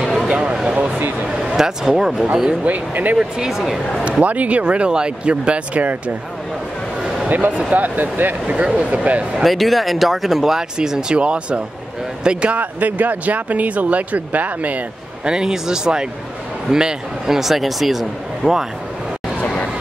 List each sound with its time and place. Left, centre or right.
0.0 s a sound: centre
0.4 s a sound: centre
0.7 s a sound: right
1.2 s speech: centre
2.6 s speech: right
3.2 s speech: centre
4.2 s speech: right
7.2 s speech: right
8.5 s speech: right
9.4 s speech: centre
12.5 s speech: right
15.2 s speech: centre